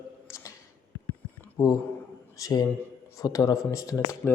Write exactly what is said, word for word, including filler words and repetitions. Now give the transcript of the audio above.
Bu şeyin fotoğrafın üstüne tıklıyoruz.